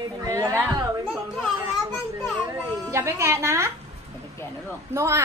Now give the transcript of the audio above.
ไม่มีแล้ว เป็นของโนอาหมดเลย อย่าไปแกะนะ อย่าไปแกะนะลูก โนอา